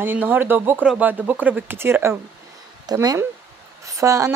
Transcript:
النهارده وبكره وبعد بكره بالكتير قوي. تمام. فأنا.